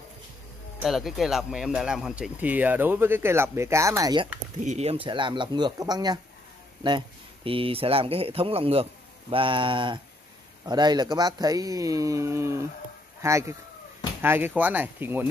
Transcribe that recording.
Đây là cái cây lọc mà em đã làm hoàn chỉnh. Thì đối với cái cây lọc bể cá này á, thì em sẽ làm lọc ngược các bác nhá. Đây thì sẽ làm cái hệ thống lọc ngược. Và ở đây là các bác thấy hai cái khóa này thì nguồn.